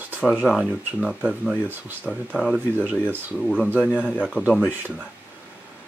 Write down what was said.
Odtwarzaniu, czy na pewno jest ustawione, tak, ale widzę, że jest urządzenie jako domyślne.